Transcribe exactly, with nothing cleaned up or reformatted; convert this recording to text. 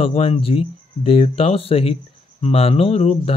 भगवान जी देवताओं सहित मानव रूप।